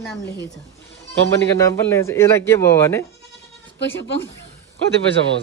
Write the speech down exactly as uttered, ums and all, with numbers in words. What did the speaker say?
नाम लेखेको छ। कम्पनीको नाम पनि लेखेको छ। यसलाई के भयो भने? पैसा पाउँछ। कति पैसा पाउँछ?